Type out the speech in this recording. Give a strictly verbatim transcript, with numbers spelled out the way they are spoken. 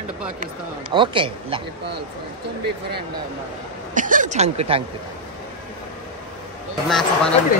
Pakistan. Okay ल। Nepal friend, तुम भी friend हमारा। Thank you thank you. माछा बनाउनु।